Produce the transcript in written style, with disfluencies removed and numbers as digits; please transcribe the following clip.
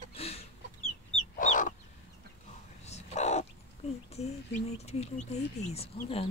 You did. You made three little babies. Well done.